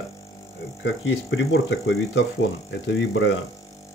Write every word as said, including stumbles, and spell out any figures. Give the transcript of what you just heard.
Как есть прибор такой, витафон, это вибро.